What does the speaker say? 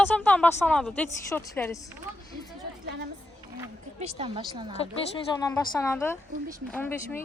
So'mdan boshlanadi детский шортик laringiz? Шортик larimiz 45dan boshlanadi. 45 ming so'mdan boshlanadi. 15 ming. 15 ming.